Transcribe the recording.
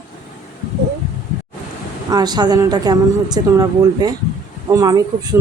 আর সাজানোটা কেমন হচ্ছে তোমরা বলবে। ও মামি খুব সুন্দর।